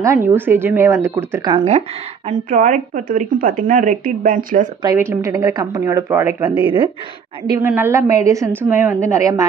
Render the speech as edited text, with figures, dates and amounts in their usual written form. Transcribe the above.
And யூசேஜுமே வந்து கொடுத்துருக்காங்க. And product பொறுத்த வரைக்கும் பார்த்தீங்கன்னா ரெக்டிட் பேச்சுலர்ஸ் ப்ரைவேட் லிமிடெடுங்கிற கம்பெனியோட ப்ராடக்ட் வந்து இது. அண்ட் இவங்க நல்ல மெடிசன்ஸுமே வந்து நிறையா.